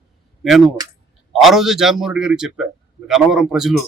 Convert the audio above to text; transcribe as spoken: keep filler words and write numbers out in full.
నేను ఆ రోజే జగన్మోహన్ రెడ్డి గారికి చెప్పా, గన్నవరం ప్రజలు.